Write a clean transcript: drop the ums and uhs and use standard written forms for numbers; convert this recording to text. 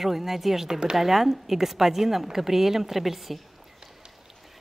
Надеждой Бадалян и господином Габриэлем Трабельси.